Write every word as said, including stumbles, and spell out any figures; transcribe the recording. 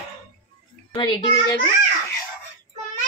আমার রেডি হয়ে যাবে।